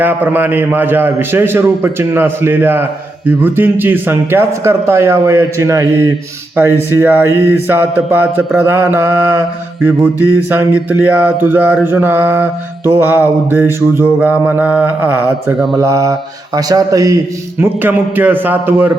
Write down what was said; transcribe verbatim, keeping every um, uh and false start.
त्याप्रमाणे माझ्या विशेष रूपचिन्ह असलेल्या विभूतींची संख्याच करता यावयाची नाही. ऐसी आई सात पाच प्रधाना, विभूती सांगितलिया तुझा अर्जुना, तो हा उद्देशू जोगा मना आहाच गमला. अशातही मुख्य मुख्य सातवर.